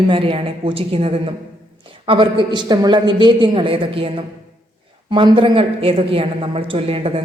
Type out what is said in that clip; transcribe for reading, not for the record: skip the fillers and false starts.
ദേവിമാരെയാണ് പൂജിക്കുന്നതെന്നും അവർക്ക് ഇഷ്ടമുള്ള നിവേദ്യങ്ങൾ ഏതൊക്കെയെന്നും മന്ത്രങ്ങൾ ഏതൊക്കെയാണ് നമ്മൾ ചൊല്ലേണ്ടതെന്നും.